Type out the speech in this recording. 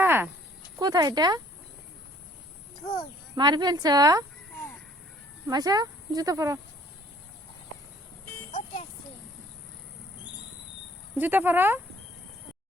কোথায় এটা? মারি ফেলছ? মাসা, জুতো পরো, জুতো পরো।